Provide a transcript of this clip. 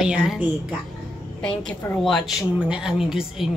Ayan. Mantika. Thank you for watching, mga amigos and